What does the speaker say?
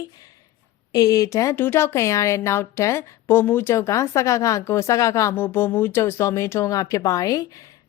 အေအေထံဒူးထောက်ခံရတဲ့နောက်ထပ်ဗိုလ်မှူးချုပ်ကစကခကိုစကခမှူးဗိုလ်မှူးချုပ်ဇော်မင်းထွန်းကဖြစ်ပါတယ်။